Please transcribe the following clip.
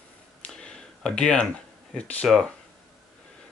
Again, it's